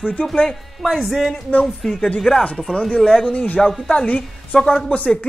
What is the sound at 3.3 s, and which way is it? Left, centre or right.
Speech, left.